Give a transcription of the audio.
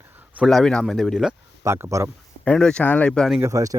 ஃபுல்லாகவே நாம் இந்த வீடியோவில் பார்க்க போகிறோம். என்னோடய சேனலை இப்போ நீங்கள் ஃபர்ஸ்ட்